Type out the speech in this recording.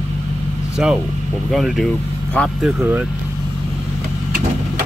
So what we're going to do, pop the hood.